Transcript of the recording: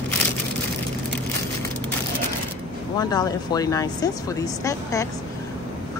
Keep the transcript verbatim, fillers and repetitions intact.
one dollar and forty-nine cents for these snack packs.